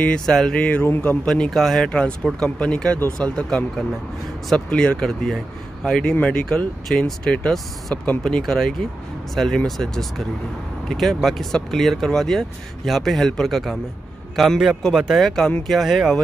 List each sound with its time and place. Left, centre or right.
0.0 s speech: centre
1.2 s speech: centre
1.9 s speech: centre